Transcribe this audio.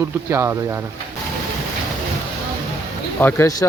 Durduk ya abi yani. Arkadaşlar.